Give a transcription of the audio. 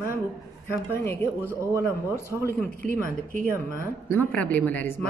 Man bu kompaniyaga o'zi avvalambor sog'ligimni tiklayman deb kelganman. Nima problemalaringiz bor?